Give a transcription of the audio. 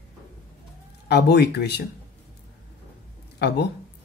Above equation, above.